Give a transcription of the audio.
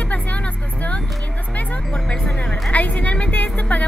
Este paseo nos costó 500 pesos por persona, ¿verdad? Adicionalmente a esto pagamos